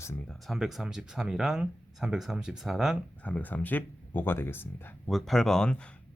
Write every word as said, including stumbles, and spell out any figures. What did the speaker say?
삼백삼십삼이랑 삼백삼십사랑 삼백삼십오가 되겠습니다. 오백팔 번.